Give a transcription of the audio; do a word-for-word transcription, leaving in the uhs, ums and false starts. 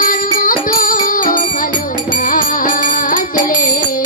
মতো ভালোবাসলে।